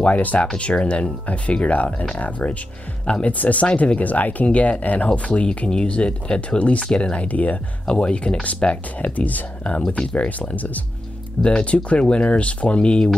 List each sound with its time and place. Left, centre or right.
0.0 s speech: left
7.8 s speech: left
8.9 s speech: left
11.4 s speech: left